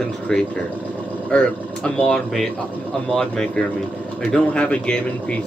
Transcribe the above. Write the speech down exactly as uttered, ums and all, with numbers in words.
Creator, or a mod ma- a mod maker. I mean, I don't have a gaming P